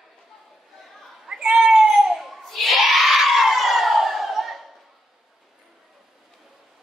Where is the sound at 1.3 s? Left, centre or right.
Centre.